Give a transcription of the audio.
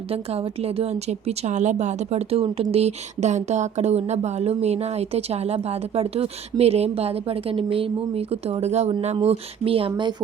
అర్థం కావట్లేదు అని చెప్పి చాలా బాధపడుతూ ఉంటుంది. దాంతో అక్కడ ఉన్న బాలు మీనా అయితే చాలా బాధపడుతూ, మీరేం బాధపడకండి, మేము మీకు తోడుగా ఉన్నాము. మీ అమ్మాయి.